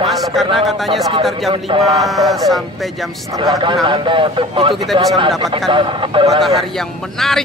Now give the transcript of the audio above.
Mas, karena katanya sekitar jam 5 sampai jam setengah 6 itu kita bisa mendapatkan matahari yang menarik.